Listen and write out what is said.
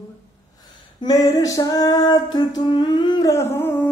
मेरे साथ तुम रहो।